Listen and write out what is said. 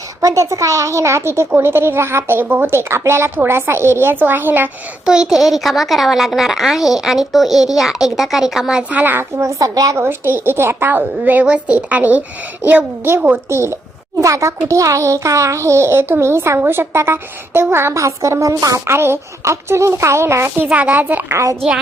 पण त्याचं काय आहे ना, तिथे कोणीतरी राहत आहे बहुतेक. आपल्याला थोडासा एरिया जो आहे ना, तो इथे रिकामा करावा लागणार आहे आणि तो एरिया एकदा का रिकामा झाला की मग सगळ्या गोष्टी इथे आता व्यवस्थित आणि योग्य होतील. जागा कुठे आहे, काय आहे, तुम्ही सांगू शकता का? तेव्हा भास्कर म्हणतात, अरे ॲक्च्युली काय आहे ना, ती जागा जर जी.